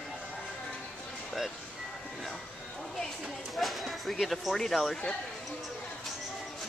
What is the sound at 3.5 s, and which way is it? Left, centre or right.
Speech, centre.